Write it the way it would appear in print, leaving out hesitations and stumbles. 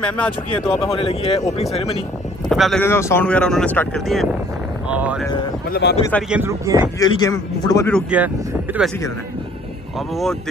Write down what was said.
Ma'am आ चुकी है, तो अब होने लगी है ओपनिंग सेरेमनी। अभी आप देख सकते हो साउंड वगैरह उन्होंने स्टार्ट कर दिए हैं और मतलब वहाँ पे भी सारी गेम्स रुक गई हैं, ये वाली गेम फुटबॉल भी रुक गया है, ये तो वैसे ही खेल रहे हैं। अब वो।